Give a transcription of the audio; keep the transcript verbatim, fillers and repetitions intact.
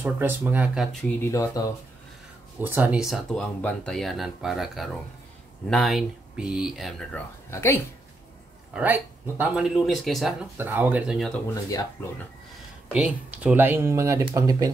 Fortress mga ka three D Lotto. Usa ni sa ato ang bantayanan para karong nine P M na draw. Okay. Alright. No, tama ni Lunes kaysa, no? Tanawa ganito nyo itong unang gi-upload, no? Okay. So laing mga pang depensa.